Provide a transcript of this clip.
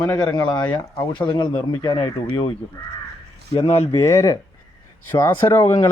ശമനകരങ്ങളായ ഔഷധങ്ങൾ നിർമ്മിക്കാനായിട്ട് ഉപയോഗിക്കുന്നു. എന്നാൽ വേര് ശ്വാസരോഗങ്ങളെ